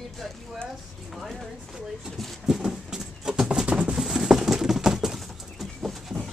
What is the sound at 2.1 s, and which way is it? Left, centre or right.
Speech, centre.